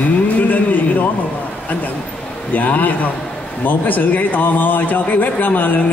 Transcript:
Cho nên vì cái đó mà anh nhận. Dạ. Một cái sự gây tò mò cho cái web drama lần.